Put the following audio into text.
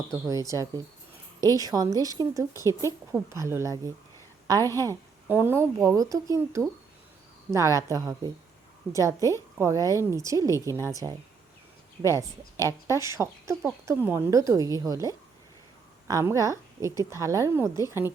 মতো হয়ে যাবে। এই সন্দেশ কিন্তু খেতে খুব ভালো লাগে। আর হ্যাঁ, অনবরত কিন্তু নাড়াতে হবে যাতে কড়াইয়ের নিচে লেগে না যায়। ব্যাস, একটা শক্তপোক্ত মণ্ড তৈরি হলে আমরা একটি থালার মধ্যে খানিক।